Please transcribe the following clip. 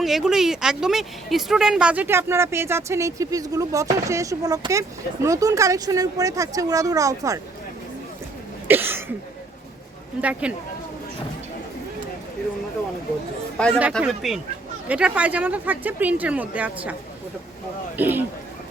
এগুলো একদমই স্টুডেন্ট বাজেটে আপনারা পেয়ে যাচ্ছেন এই থ্রি পিসগুলো। বছর শেষ উপলক্ষে নতুন কালেকশনের উপরে থাকছে উড়াধুরা অফার। দেখেন। এর অন্যটা অনেক গর্জিয়াস। পায়জামা থাকবে প্রিন্ট। এটার পায়জামাটা থাকছে প্রিন্টের মধ্যে। আচ্ছা।